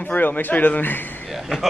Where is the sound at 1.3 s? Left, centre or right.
Centre.